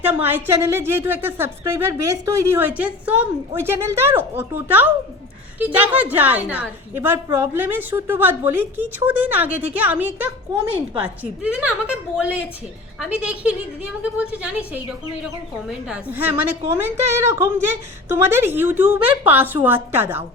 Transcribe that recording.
একটা মায়ের চ্যানেলে যেহেতু একটা সাবস্ক্রাইবার বেস তৈরি হয়েছে, সো ওই চ্যানেলটা আর অতটাও কিছু দেখা যায় না। আর কি। এবার প্রবলেমের সূত্রপাত বলি, কিছুদিন আগে থেকে আমি একটা কমেন্ট পাচ্ছি। দিদি না আমাকে বলেছে, আমি দেখিনি, দিদি আমাকে বলছে জানিস এইরকম এইরকম কমেন্ট আসছে। হ্যাঁ, মানে কমেন্টটা এরকম যে তোমাদের ইউটিউবের পাসওয়ার্ডটা দাও।